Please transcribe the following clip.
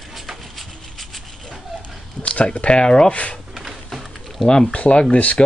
Let's take the power off. We'll unplug this